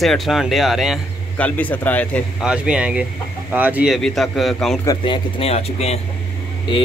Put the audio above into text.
से 18 अंडे आ रहे हैं, कल भी 17 आए थे, आज भी आएंगे। आज ही अभी तक काउंट करते हैं कितने आ चुके हैं।